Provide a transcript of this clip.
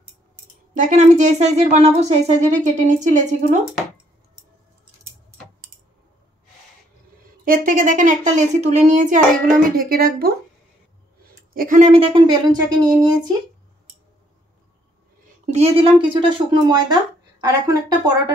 দেখেন আমি যে সাইজের বানাবো সেই সাইজেরই কেটে নিচ্ছি লেচিগুলো। এর থেকে দেখেন একটা লেচি তুলে নিয়েছি, আর এগুলো আমি ঢেকে রাখবো। এখানে আমি দেখেন বেলুন চাকি নিয়ে নিয়েছি, দিয়ে দিলাম কিছুটা শুকনো ময়দা। আর এখন একটা পরোটা।